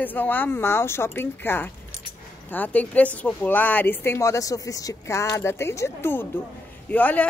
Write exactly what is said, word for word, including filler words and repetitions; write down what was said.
Vocês vão amar o Shopping K, tá? Tem preços populares, tem moda sofisticada, tem de tudo. E olha